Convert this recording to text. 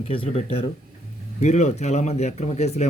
కేసులు పెట్టారు. వీరిలో చాలామంది అక్రమ కేసులే.